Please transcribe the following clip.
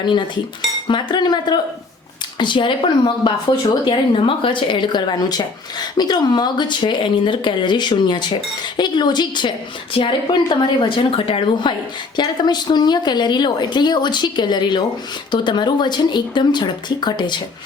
નથી. માત્ર ને માત્ર જ્યારે પણ મગ બાફો છો ત્યારે નમક જ એડ કરવાનું છે. મિત્રો, મગ છે એની અંદર કેલરી શૂન્ય છે. એક લોજિક છે, જ્યારે પણ તમારે વજન ઘટાડવું હોય ત્યારે તમે શૂન્ય કેલરી લો, એટલે કે ઓછી કેલરી લો, તો તમારું વજન એકદમ ઝડપથી ઘટે છે.